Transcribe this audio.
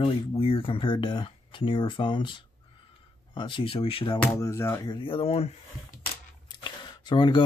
Really weird compared to newer phones. Let's see, so we should have all those out. Here's the other one. So we're going to go